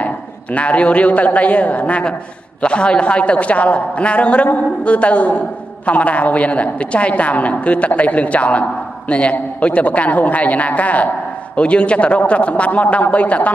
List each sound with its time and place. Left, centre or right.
0.0 s a man's voice: left